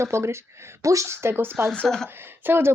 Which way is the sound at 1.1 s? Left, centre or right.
Right.